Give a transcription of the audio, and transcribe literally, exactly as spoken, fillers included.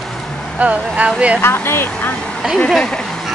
អឺអោវា អោដេកអ่ะ។